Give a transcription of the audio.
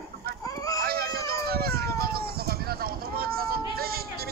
はい、ありがとうございます。ご家族とか皆さんお友達誘ってぜひ行ってみ